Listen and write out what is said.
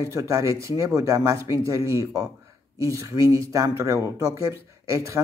საერთოდ არ ეცინებოდა, მასპინძელი იყო. ის ღვინის დამტვრეულ დოქებს ერთხანს.